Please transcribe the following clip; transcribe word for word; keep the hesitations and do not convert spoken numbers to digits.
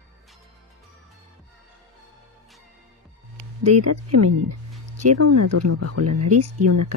Deidad femenina. Lleva un adorno bajo la nariz y una